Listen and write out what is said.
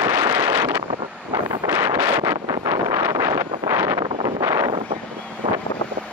(no speech)